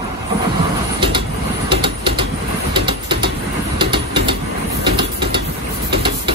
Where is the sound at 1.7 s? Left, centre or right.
Centre.